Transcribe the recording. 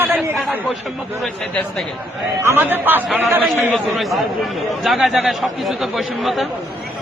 বৈষম্য দূর হয়েছে দেশ থেকে। আমাদের 5 বৈষম্য দূর হয়েছে, জায়গায় জায়গায় সবকিছুতে বৈষম্যতা।